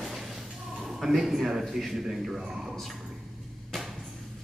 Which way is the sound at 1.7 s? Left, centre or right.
Centre.